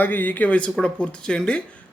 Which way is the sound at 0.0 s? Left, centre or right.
Left.